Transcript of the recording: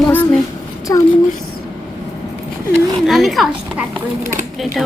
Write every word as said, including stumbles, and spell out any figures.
চামচ। আমি খাওয়া স্টার্ট করে দিলাম। এটা।